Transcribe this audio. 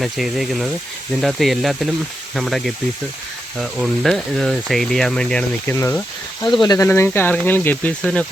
ചെയ്തേക്കുന്നത്. ഇതിന്റെ അകത്ത് എല്ലാത്തിലും നമ്മുടെ ഗപ്പീസ് ഉണ്ട്. ഇത് സെയിൽ ചെയ്യാൻ വേണ്ടിയാണ് നിൽക്കുന്നത്. അതുപോലെ തന്നെ നിങ്ങൾക്ക് ആർക്കെങ്കിലും ഗപ്പീസിനെ